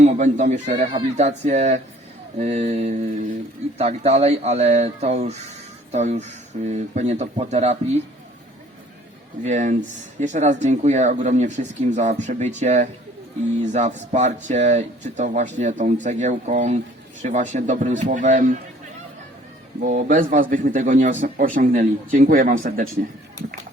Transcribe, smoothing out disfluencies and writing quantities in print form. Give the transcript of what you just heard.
Będą jeszcze rehabilitacje i tak dalej, ale to już pewnie to po terapii. Więc jeszcze raz dziękuję ogromnie wszystkim za przybycie i za wsparcie, czy to właśnie tą cegiełką, czy właśnie dobrym słowem, bo bez Was byśmy tego nie osiągnęli. Dziękuję Wam serdecznie.